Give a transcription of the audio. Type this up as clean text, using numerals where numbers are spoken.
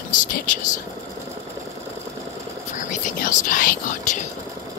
Stitches for everything else to hang on to.